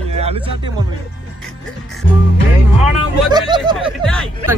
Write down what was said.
அழிச்சாட்டே.